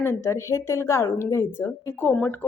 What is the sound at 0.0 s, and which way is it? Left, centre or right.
A woman's voice, left.